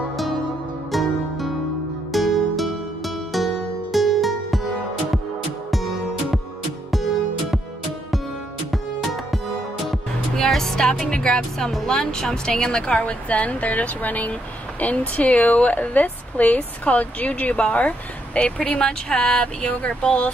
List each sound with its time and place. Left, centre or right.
0.9 s music: centre
2.1 s music: centre
9.8 s music: centre
11.9 s a woman's voice: centre